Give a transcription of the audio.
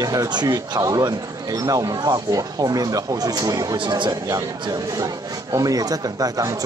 联合去讨论，那我们跨国后面的后续处理会是怎样？这样对，我们也在等待当中。